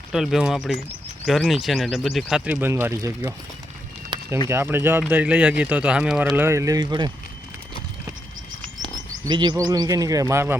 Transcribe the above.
Total ભેહું આપણી ઘરની છે ને, એટલે બધી ખાતરી બંધવાળી છે કયો. કેમ કે આપણે જવાબદારી લઈ શકીએ તો સામેવાળા લેવી પડે. બીજી પ્રોબ્લેમ કે નીકળે મારવા.